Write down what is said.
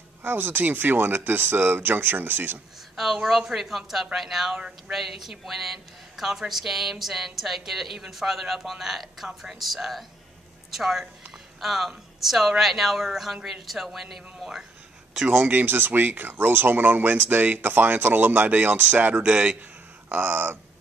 How's the team feeling at this juncture in the season? Oh, we're all pretty pumped up right now. We're ready to keep winning conference games and to get it even farther up on that conference chart. So right now we're hungry to win even more. Two home games this week, Rose-Hulman on Wednesday, Defiance on Alumni Day on Saturday.